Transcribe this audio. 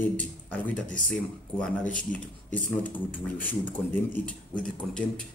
Ari kuita the same kuvana vechidiki. It's not good. We should condemn it with the contempt.